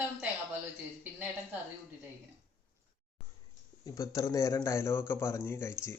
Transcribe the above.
തേങ്ങാപ്പാൽ വെച്ച് കഴിച്ചു. പിന്നെ ഏട്ടൻ കറി കൂട്ടിയിട്ട് കഴിക്കണം. ഇപ്പം ഇത്ര നേരം ഡയലോഗൊക്കെ പറഞ്ഞ് കഴിച്ച്.